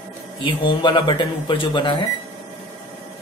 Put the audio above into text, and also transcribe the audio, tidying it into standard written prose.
ये होम वाला बटन ऊपर जो बना है।